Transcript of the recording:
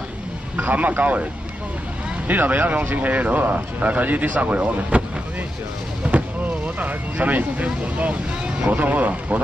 坎仔九个，你若袂晓用先下就好啊。来开始你杀过我未？啥物？果冻好啊，果冻。